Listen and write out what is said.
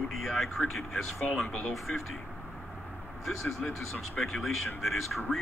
ODI cricket has fallen below 50. This has led to some speculation that his career